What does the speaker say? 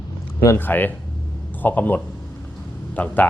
เงื่อนไข ข้อกำหนด ต่